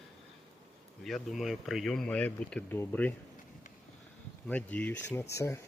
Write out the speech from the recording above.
Я думаю, прийом має бути добрий. Надіюсь на це.